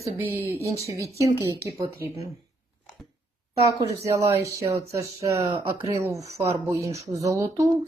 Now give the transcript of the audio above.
Собі інші відтінки, які потрібно. Також взяла ще оце ж акрилову фарбу іншу золоту.